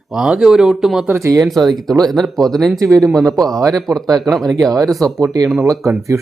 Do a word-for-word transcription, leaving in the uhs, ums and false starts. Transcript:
ആകെ ഒരു വോട്ട് മാത്രമേ ചെയ്യാൻ സാധിക്കത്തുള്ളൂ. എന്നാൽ പതിനഞ്ച് പേരും വന്നപ്പോൾ ആരെ പുറത്താക്കണം അല്ലെങ്കിൽ ആര് സപ്പോർട്ട് ചെയ്യണം എന്നുള്ള കൺഫ്യൂഷൻ.